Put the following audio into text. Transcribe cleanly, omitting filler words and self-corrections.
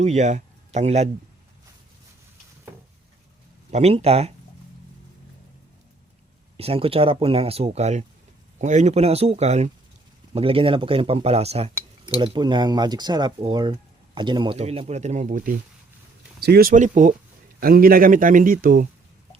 Luya, tanglad, paminta, isang kutsara po ng asukal. Kung ayaw nyo po ng asukal, maglagay na lang po kayo ng pampalasa tulad po ng Magic Sarap or Ajinomoto. Haluin lang po natin ng mabuti. So usually po, ang ginagamit namin dito,